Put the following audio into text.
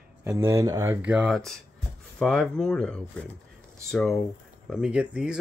And then I've got 5 more to open. So let me get these.